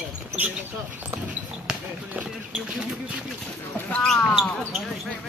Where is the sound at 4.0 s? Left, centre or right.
Centre.